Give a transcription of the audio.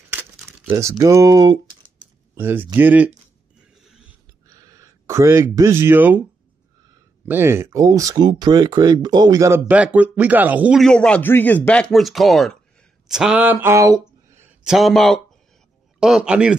Let's go. Let's get it. Craig Biggio. Man, old school Craig. Oh, we got a backward. We got a Julio Rodriguez backwards card. Time out. Time out. I need to